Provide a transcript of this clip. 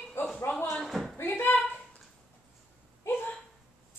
Oh, wrong one. Bring it back. Ava.